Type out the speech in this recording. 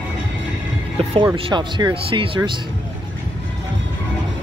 The Forum Shops here at Caesars.